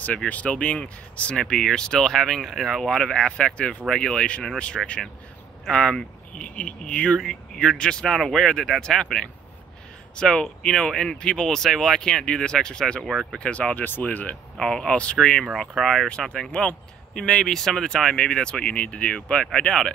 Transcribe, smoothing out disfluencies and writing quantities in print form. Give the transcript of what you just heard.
You're still being snippy. You're still having a lot of affective regulation and restriction. You're just not aware that that's happening. So, you know, and people will say, well, I can't do this exercise at work because I'll just lose it. I'll scream or I'll cry or something. Well, maybe some of the time, maybe that's what you need to do, but I doubt it.